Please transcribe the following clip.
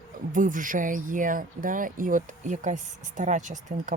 Ви вже є, да? І от якась стара частинка.